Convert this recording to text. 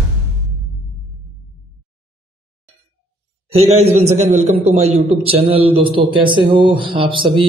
Hey guys, once again welcome to my YouTube channel. दोस्तों कैसे हो आप सभी?